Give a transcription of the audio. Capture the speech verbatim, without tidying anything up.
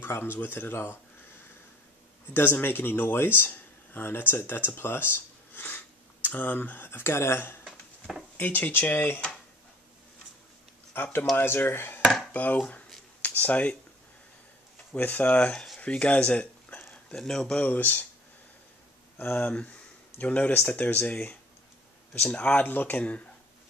Problems with it at all. It doesn't make any noise. Uh, that's a that's a plus. Um, I've got a H H A Optimizer bow sight with, uh, for you guys that, that know bows, um, you'll notice that there's a there's an odd looking